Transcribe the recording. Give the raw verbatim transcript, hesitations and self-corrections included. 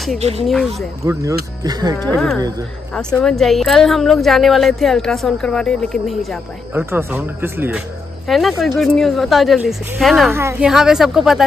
Good news है। Good news क्या good news है? आप समझ जाइए। कल हम लोग जाने वाले थे अल्ट्रासाउंड करवाने, लेकिन नहीं जा पाए। अल्ट्रासाउंड किस लिए? है ना कोई गुड न्यूज़ बताओ जल्दी से। है ना? यहाँ पे सबको पता।